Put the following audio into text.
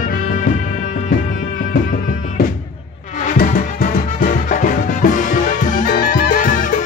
(no speech)